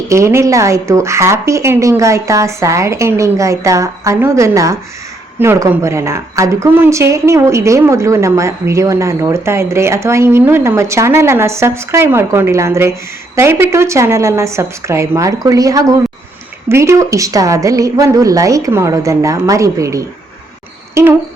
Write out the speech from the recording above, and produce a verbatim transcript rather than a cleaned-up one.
ಏನೆಲ್ಲ ಆಯಿತು, happy ending ಆಯ್ತಾ, ಸ್ಯಾಡ್ ಎಂಡಿಂಗ್ ಆಯ್ತಾ ಅನ್ನೋದನ್ನ ನೋಡ್ಕೊಂಬರೋಣ. ಅದಕ್ಕೂ ಮುಂಚೆ ನೀವು ಇದೇ ಮೊದಲು ನಮ್ಮ ವಿಡಿಯೋನ ನೋಡ್ತಾ ಇದ್ರೆ ಅಥವಾ ನೀವು ಇನ್ನೂ ನಮ್ಮ ಚಾನಲನ್ನು ಸಬ್ಸ್ಕ್ರೈಬ್ ಮಾಡ್ಕೊಂಡಿಲ್ಲ ಅಂದರೆ ದಯವಿಟ್ಟು ಚಾನಲನ್ನು ಸಬ್ಸ್ಕ್ರೈಬ್ ಮಾಡ್ಕೊಳ್ಳಿ ಹಾಗೂ ವಿಡಿಯೋ ಇಷ್ಟ ಆದಲ್ಲಿ ಒಂದು ಲೈಕ್ ಮಾಡೋದನ್ನು ಮರಿಬೇಡಿ. ಇನ್ನು.